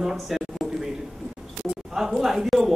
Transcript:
not self-motivated too. So our whole idea